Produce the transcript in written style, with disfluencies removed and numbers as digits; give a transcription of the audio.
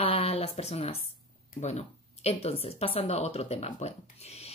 A las personas. Bueno, entonces, pasando a otro tema. Bueno.